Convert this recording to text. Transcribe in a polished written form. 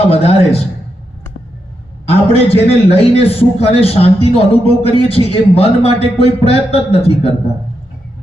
વધારે છે. આપણે જેને લઈને સુખ અને શાંતિનો અનુભવ કરીએ છીએ એ મન માટે કોઈ પ્રયત્ન જ નથી કરતા.